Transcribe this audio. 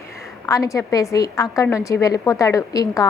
అని చెప్పేసి అక్కడి నుంచి వెళ్ళిపోతాడు. ఇంకా.